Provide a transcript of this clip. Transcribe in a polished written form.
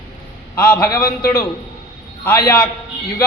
ఆ భగవంతుడు ఆయా యుగ.